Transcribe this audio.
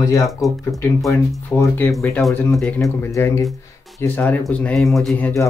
Emoji आपको 15.4 के beta version में देखने को मिल जाएंगे। ये सारे कुछ नए इमोजी हैं जो।